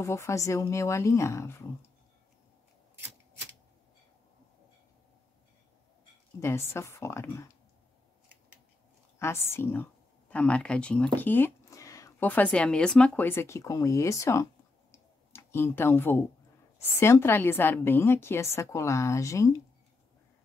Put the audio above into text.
Eu vou fazer o meu alinhavo. Dessa forma. Assim, ó. Tá marcadinho aqui. Vou fazer a mesma coisa aqui com esse, ó. Então, vou centralizar bem aqui essa colagem.